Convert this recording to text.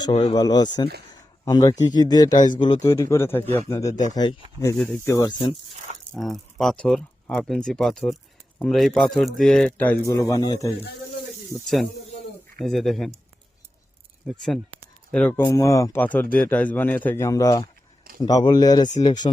সবাই ভালো আছেন। আমরা কি কি দিয়ে টাইলসগুলো তৈরি করে থাকি আপনাদের দেখাই। এই যে দেখতে পাচ্ছেন পাথর, হাফ ইঞ্চি পাথর। আমরা এই পাথর দিয়ে টাইলসগুলো বানিয়ে থাকি, বুঝছেন? এই যে দেখেন, দেখছেন, এরকম পাথর দিয়ে টাইলস বানিয়ে থাকি আমরা। ডাবল লেয়ারের সিলেকশন।